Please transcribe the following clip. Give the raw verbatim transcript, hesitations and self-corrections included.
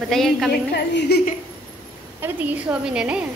बताइए कमेंट में। अभी तो ये सोयाबीन है ना।